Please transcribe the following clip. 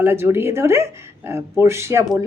গলা জড়িয়ে ধরে পোর্শিয়া বলল।